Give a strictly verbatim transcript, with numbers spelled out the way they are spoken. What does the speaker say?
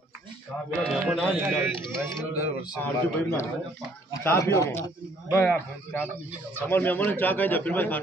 પેલા મહેમાન આવે ને એમના. ચા પીઓ. તમારા મહેમાનને ચા કહી દે પેલા.